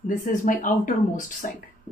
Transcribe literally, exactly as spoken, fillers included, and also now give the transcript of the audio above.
This is my outermost side.